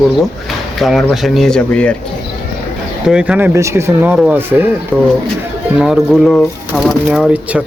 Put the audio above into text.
করব, তো আমার বাসায় নিয়ে যাবো এই আর কি। তো এখানে বেশ কিছু নরও আছে, তো নরগুলো আমার নেওয়ার ইচ্ছা।